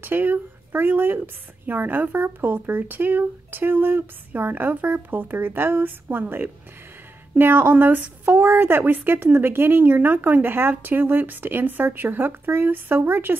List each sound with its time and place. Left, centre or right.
0.0 s speech: right